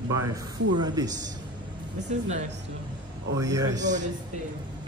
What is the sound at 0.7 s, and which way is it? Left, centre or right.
Speech, centre.